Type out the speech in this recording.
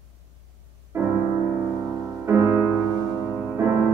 (no speech)